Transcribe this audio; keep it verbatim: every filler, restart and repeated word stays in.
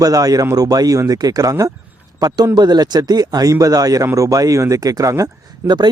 ஐம்பதாயிரம் ரூபாய் வந்து கேட்குறாங்க. பத்தொன்பது லட்சத்தி ஐம்பதாயிரம் ரூபாய் வந்து கேட்குறாங்க. இந்த ப்ரைஸ்.